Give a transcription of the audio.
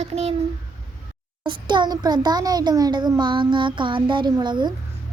ആക്കണേന്ന്. First അതിന് പ്രധാനമായിട്ടും വേണ്ടത് മാങ്ങ, കാന്താരി മുളക്.